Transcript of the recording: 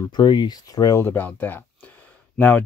I'm pretty thrilled about that. Now,